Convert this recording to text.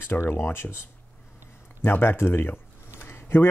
Kickstarter launches. Now back to the video. Here we